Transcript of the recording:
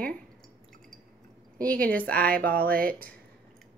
You can just eyeball it.